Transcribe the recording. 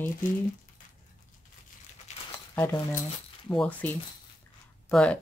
Maybe. I don't know. We'll see. But